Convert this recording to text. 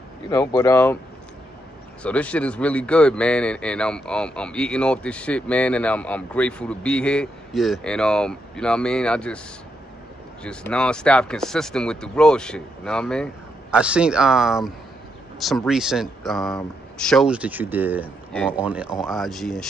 You know, but so this shit is really good, man, and I'm eating off this shit, man, and I'm grateful to be here. Yeah. And you know what I mean? I just nonstop consistent with the raw shit, you know what I mean? I seen some recent shows that you did on IG and.